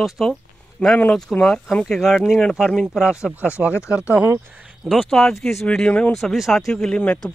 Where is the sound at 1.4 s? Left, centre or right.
Centre.